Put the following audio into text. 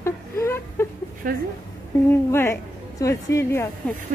Choisis. Ouais, toi aussi, Elia.